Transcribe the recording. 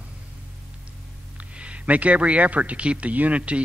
Make every effort to keep the unity